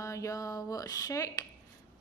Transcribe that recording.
Your worksheet.